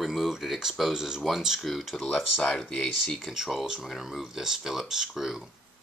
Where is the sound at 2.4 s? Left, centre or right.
Centre.